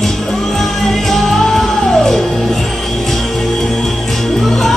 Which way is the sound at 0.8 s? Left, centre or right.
Centre.